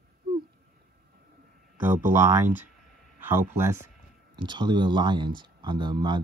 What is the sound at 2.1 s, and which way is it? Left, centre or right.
Speech, centre.